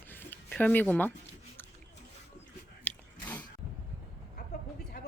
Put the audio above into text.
별미구만.